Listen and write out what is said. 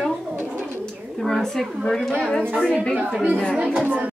Thoracic vertebrae, that's pretty big for the neck.